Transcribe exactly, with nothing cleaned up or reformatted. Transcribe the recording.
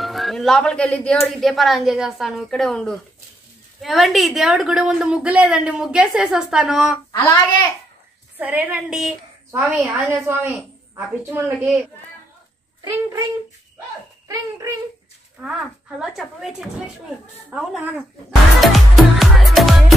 నేను లోపలికి వెళ్ళి దేవుడికి దీపారాధన చేసేస్తాను, ఇక్కడే ఉండు. ఏవండి, దేవుడి గుడి ముందు ముగ్గు లేదండి, ముగ్గేసేసి వస్తాను. అలాగే. సరేనండి. స్వామి ఆంజనేయ స్వామి, ఆ పిచ్చి ముండకి ట్రింగ్ ట్రింగ్ ట్రింగ్ ట్రింగ్. హలో చెప్పవే చెంచులక్ష్మి. అవునా?